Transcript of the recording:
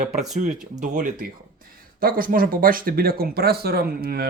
Працюють доволі тихо. Також можемо побачити біля компресора.